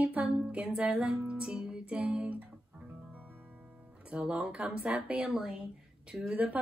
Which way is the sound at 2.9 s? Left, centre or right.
Right.